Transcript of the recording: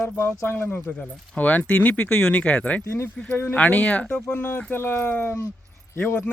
भाव चांगला मिळतो त्याला. हो, आणि तिन्ही पिकं युनिक आहेत, राईट? तिन्ही पिकं युनिक, कुठं पण त्याला हे होत नाही.